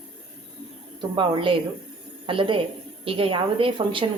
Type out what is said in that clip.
ತುಂಬ ಒಳ್ಳೆಯದು. ಅಲ್ಲದೆ ಈಗ ಯಾವುದೇ ಫಂಕ್ಷನ್.